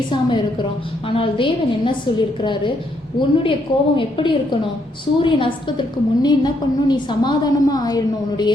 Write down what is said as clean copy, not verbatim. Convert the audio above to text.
பேசாம இருக்கிறோம். ஆனால் தேவன் என்ன சொல்லியிருக்கிறாரு? உன்னுடைய கோபம் எப்படி இருக்கணும்? சூரியன் அஸ்தத்திற்கு முன்னே என்ன பண்ணணும்? நீ சமாதானமா ஆயிடணும். உன்னுடைய